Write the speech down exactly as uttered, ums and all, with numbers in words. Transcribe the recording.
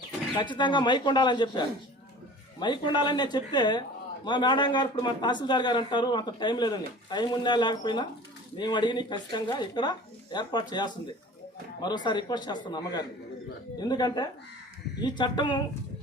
ఖచ్చితంగా మైక్ ఉండాలని చెప్పారు. మైక్ ఉండాలని నేను చెప్తే మా మేడం గారు, ఇప్పుడు మా తహసీల్దార్ గారు అంటారు అంత టైం లేదని. టైం ఉన్నా లేకపోయినా మేము అడిగిన ఖచ్చితంగా ఇక్కడ ఏర్పాటు చేయాల్సిందే. మరోసారి రిక్వెస్ట్ చేస్తాను అమ్మగారిని, ఎందుకంటే ఈ చట్టము.